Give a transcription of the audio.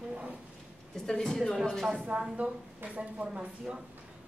Te están diciendo algo de eso. Traspasando esa información.